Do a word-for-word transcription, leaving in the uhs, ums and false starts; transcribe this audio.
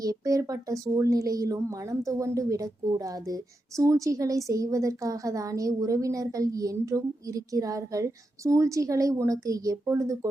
எப்பேர்ப்பட்ட சூழ்நிலையிலும் மனம் துவண்டு விடக்கூடாது. சூழ்ச்சிகளை செய்வதற்காகத்தானே உறவினர்கள் என்றும் இருக்கிறார்கள். சூழ்ச்சிகளை உனக்கு எப்பொழுது.